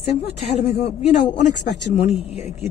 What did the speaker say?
Saying, what the hell am I going, you know, unexpected money. You